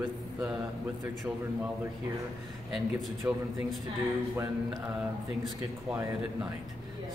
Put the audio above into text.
With their children while they're here, and gives the children things to do when things get quiet at night.